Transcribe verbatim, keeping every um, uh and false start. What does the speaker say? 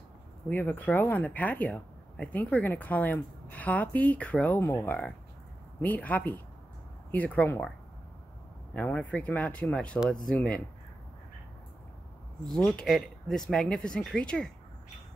We have a crow on the patio. I think we're gonna call him Hoppy Crowmore. Meet Hoppy. He's a Crowmore. I don't wanna freak him out too much, so let's zoom in. Look at this magnificent creature.